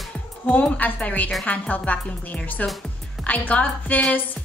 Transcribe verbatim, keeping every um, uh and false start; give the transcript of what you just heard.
Home Aspirator Handheld Vacuum Cleaner. So I got this.